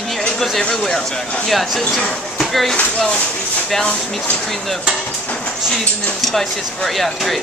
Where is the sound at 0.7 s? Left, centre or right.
Centre.